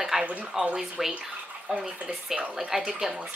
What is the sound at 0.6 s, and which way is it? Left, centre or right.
Speech, right.